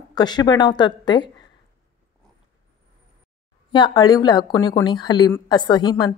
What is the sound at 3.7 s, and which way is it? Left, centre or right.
Speech, centre.